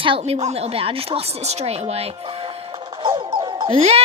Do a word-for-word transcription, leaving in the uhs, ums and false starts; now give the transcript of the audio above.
Helped me one little bit. I just lost it straight away. There.